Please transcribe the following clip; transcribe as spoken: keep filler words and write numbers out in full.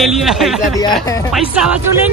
लिए पैसा दिया है। पैसा वसूलेंगे।